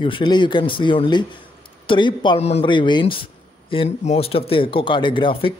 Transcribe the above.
Usually you can see only 3 pulmonary veins in most of the echocardiographic